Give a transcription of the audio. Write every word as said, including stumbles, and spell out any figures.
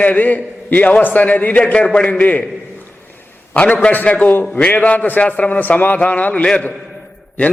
అనేది, ఈ అవస్థ అనేది ఇది ఎట్లా ఏర్పడింది అను ప్రశ్నకు వేదాంత శాస్త్రమున సమాధానాలు లేదు.